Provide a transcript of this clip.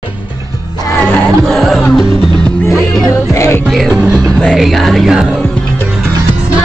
Sad and low, we will take you. We gotta go.